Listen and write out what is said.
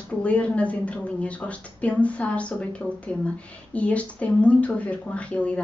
De ler nas entrelinhas, gosto de pensar sobre aquele tema e este tem muito a ver com a realidade.